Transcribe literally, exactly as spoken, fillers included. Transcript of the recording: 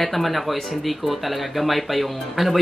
Kahit naman ako is hindi ko talaga gamay pa yung ano ba.